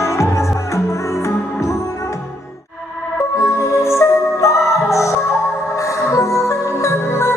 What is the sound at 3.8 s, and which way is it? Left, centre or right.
Music, left.